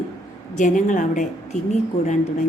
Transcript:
ജനങ്ങൾ അവിടെ തിങ്ങിക്കൂടാൻ തുടങ്ങി.